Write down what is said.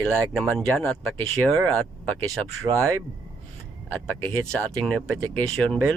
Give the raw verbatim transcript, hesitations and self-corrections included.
Like naman dyan at paki-share at paki-subscribe at paki-hit sa ating notification bell.